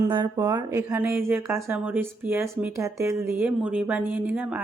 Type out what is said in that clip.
সন্ধ্যার পর এখানে এই যে কাঁচামরিচ, পেঁয়াজ, মিঠা তেল দিয়ে মুড়ি বানিয়ে নিলাম।